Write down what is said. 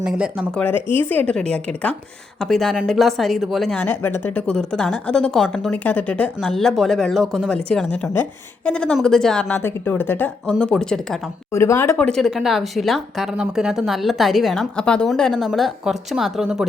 ഉണ്ടെങ്കിൽ നമുക്ക് വളരെ ഈസി ആയിട്ട് റെഡിയാക്കി എടുക്കാം. അപ്പോൾ ഇതാ 2 ഗ്ലാസ് അരി ഇതുപോലെ ഞാൻ വെള്ളത്തിലിട്ട് കുതിർത്തതാണ്. അതൊന്ന് കോട്ടൺ തുണിക്കകത്തിട്ടിട്ട് നല്ല പോലെ വെള്ളമൊക്കെ ഒന്ന് വലിച്ച് കളഞ്ഞിട്ടുണ്ട്. എന്നിട്ട് നമുക്കിത് ജാറിനകത്തേക്ക് ഇട്ട് കൊടുത്തിട്ട് ഒന്ന് പൊടിച്ചെടുക്കാം കേട്ടോ. ഒരുപാട് പൊടിച്ചെടുക്കേണ്ട ആവശ്യമില്ല, കാരണം നമുക്കിതിനകത്ത് നല്ല തരി വേണം. അപ്പോൾ അതുകൊണ്ട് തന്നെ നമ്മൾ കുറച്ച് മാത്രം ഒന്ന്